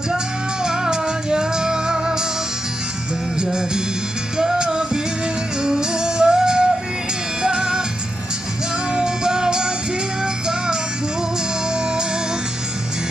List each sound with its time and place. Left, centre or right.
0.7 s music: centre
4.4 s music: centre
8.9 s music: centre